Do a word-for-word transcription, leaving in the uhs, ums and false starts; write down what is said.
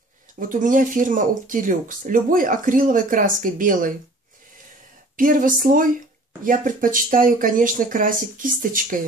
Вот у меня фирма Optilux. Любой акриловой краской белой. Первый слой я предпочитаю, конечно, красить кисточкой.